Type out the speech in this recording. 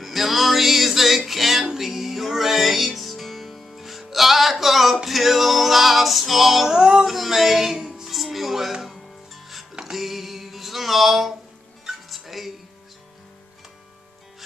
Memories, they can't be erased. Like a pill I swallow, it makes me well, but leaves an awful taste.